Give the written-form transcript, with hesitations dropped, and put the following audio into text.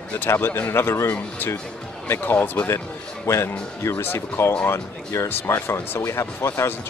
the tablet in another room to make calls with it when you receive a call on your smartphone. So we have a 4,000.